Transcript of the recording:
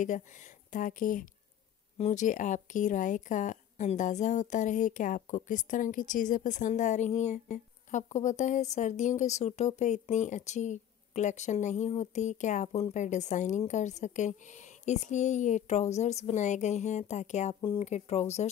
ताकि मुझे आपकी राय का अंदाज़ा होता रहे कि आपको किस तरह की चीज़ें पसंद आ रही हैं। आपको पता है सर्दियों के सूटों पे इतनी अच्छी कलेक्शन नहीं होती कि आप उन पर डिज़ाइनिंग कर सकें, इसलिए ये ट्राउज़र्स बनाए गए हैं ताकि आप उनके ट्राउज़र्स।